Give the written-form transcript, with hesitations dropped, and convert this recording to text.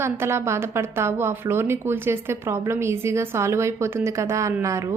అంతలా బాధపడతావు, ఆ ఫ్లోర్ ని కూల్చేస్తే ప్రాబ్లం ఈజీగా సాల్వ్ అయిపోతుంది కదా అన్నారు.